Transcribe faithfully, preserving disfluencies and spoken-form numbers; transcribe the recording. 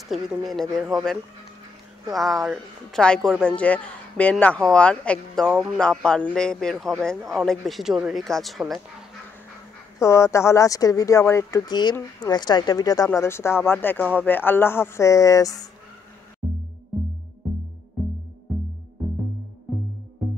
স্বাস্থ্যবিধি মেনে বের হবেন। আর ট্রাই করবেন যে বের না হওয়ার, একদম না পারলে বের হবেন অনেক বেশি জরুরি কাজ হলে। তো তাহলে আজকের ভিডিও আমার একটু কি, নেক্সট আরেকটা ভিডিওতে আপনাদের সাথে আবার দেখা হবে। আল্লাহ হাফেজ।